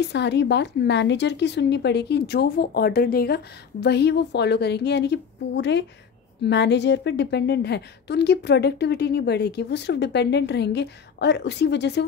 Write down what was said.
सारी बात मैनेजर की सुननी पड़ेगी, जो वो ऑर्डर देगा वही वो फॉलो करेंगे, यानी कि पूरे मैनेजर पे डिपेंडेंट है, तो उनकी प्रोडक्टिविटी नहीं बढ़ेगी, वो सिर्फ डिपेंडेंट रहेंगे और उसी वजह से।